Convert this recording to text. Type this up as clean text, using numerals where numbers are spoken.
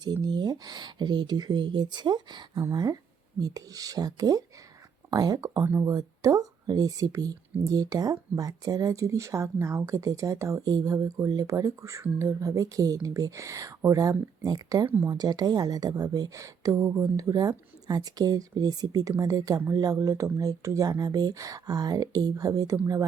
নিয়ে রেডি হয়ে গেছে আমার মেথির শাকের এক অনবদ্য রেসিপি, যেটা বাচ্চারা যদি শাক নাও খেতে চায় তাও এইভাবে করলে পরে খুব সুন্দরভাবে খেয়ে নেবে, ওরা একটা মজাটাই আলাদা পাবে। তো বন্ধুরা, আজকের রেসিপি তোমাদের কেমন লাগলো তোমরা একটু জানাবে। আর এইভাবে তোমরা।